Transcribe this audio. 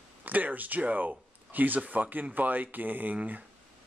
There's Joe. He's a fucking Viking.